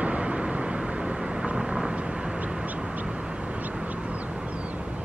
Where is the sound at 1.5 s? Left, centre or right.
Centre.